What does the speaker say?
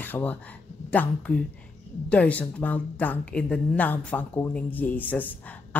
We dank u duizendmaal dank in de naam van Koning Jezus.